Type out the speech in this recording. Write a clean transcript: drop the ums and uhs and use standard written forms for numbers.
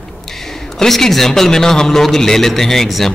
अब इसकी एग्जांपल में ना हम लोग ले लेते हैं। एग्जाम्पल।